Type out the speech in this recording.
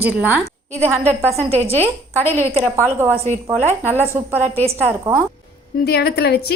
செஞ்சிடலாம். இது 100% கடையில் விற்கிற பால்கோவா ஸ்வீட் போல் நல்லா சூப்பராக டேஸ்ட்டாக இருக்கும். இந்த இடத்துல வச்சு.